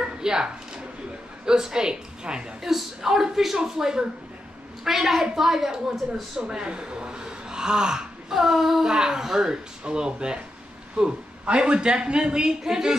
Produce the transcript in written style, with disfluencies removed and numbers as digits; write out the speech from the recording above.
Yeah. It was fake, kind of. It was artificial flavor. And I had 5 at once and it was so bad. That hurts a little bit. Who? I would definitely, if it was